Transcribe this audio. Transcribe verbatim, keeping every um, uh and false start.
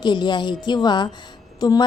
केली आहे किंवा तुम्हाला.